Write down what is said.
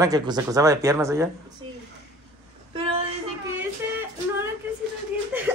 Que se cruzaba de piernas ella? Sí. Pero desde que ese no le ha crecido el diente.